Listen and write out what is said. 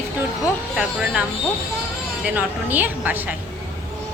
লিফটে উঠবো, তারপরে নামবো, দেন অটো নিয়ে বাসায়।